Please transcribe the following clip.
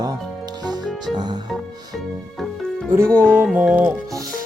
자, 그리고 뭐.